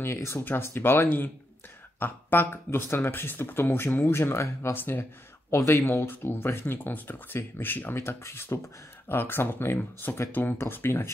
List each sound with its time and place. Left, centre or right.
0.0 s speech: left
4.7 s speech: left
5.5 s speech: left